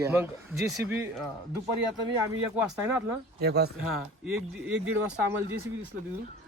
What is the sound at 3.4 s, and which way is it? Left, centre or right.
Speech, right.